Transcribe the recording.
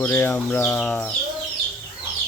করে আমরা।